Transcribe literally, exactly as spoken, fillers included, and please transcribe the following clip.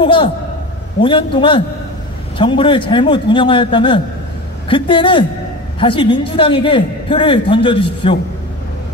가 오 년 동안 정부를 잘못 운영하였다면 그때는 다시 민주당에게 표를 던져주십시오.